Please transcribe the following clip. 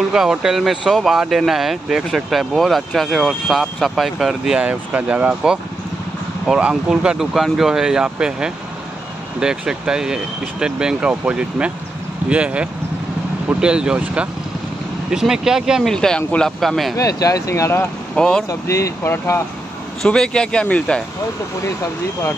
का होटल में सब आ देना है, देख सकता है बहुत अच्छा से और साफ सफाई कर दिया है उसका जगह को। और अंकुल का दुकान जो है यहाँ पे है, देख सकता है ये स्टेट बैंक का अपोजिट में ये है होटल जो इसका। इसमें क्या क्या मिलता है अंकुल आपका में? चाय, सिंघाड़ा और सब्जी, पराठा। सुबह क्या क्या मिलता है? और तो पूरी सब्जी पराठा।